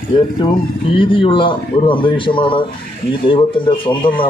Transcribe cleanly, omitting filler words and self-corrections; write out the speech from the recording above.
ഏറ്റവും ഭീതിയുള്ള ഒരു അന്തരീക്ഷമാണ് ഈ ദൈവത്തിന്റെ സ്വന്തം.